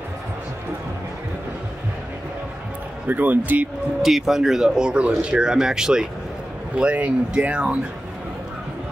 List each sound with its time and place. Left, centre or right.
3.1 s speech: right
4.0 s speech: centre